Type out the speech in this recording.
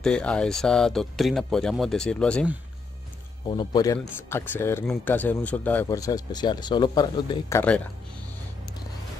A esa doctrina, podríamos decirlo así, o no podrían acceder nunca a ser un soldado de fuerzas especiales, solo para los de carrera.